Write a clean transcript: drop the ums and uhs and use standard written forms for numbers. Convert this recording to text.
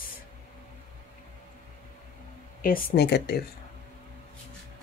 Is negative.